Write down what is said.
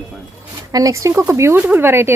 And next ఇంకొక beautiful variety.